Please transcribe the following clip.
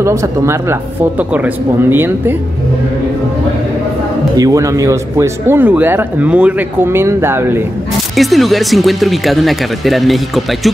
Vamos a tomar la foto correspondiente. Y bueno amigos, pues un lugar muy recomendable. Este lugar se encuentra ubicado en la carretera México-Pachuca.